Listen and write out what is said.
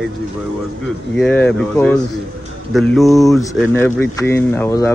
But it was good. Yeah, because the loads and everything, I was.